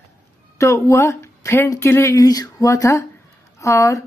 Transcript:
तो वह फैन के लिए यूज हुआ था। और।